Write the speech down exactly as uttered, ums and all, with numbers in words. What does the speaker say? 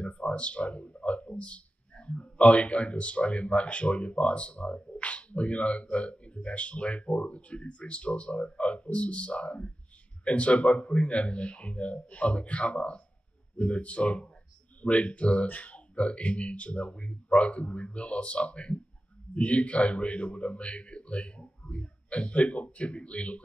Identify Australia with opals. Oh, you're going to Australia, make sure you buy some opals. Well, you know, the international airport or the duty-free stores have opals for sale. And so by putting that in a, in a, on the cover with a sort of red dirt image and a wind, broken windmill or something, the U K reader would immediately, and people typically look